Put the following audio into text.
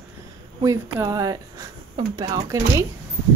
We've got a balcony.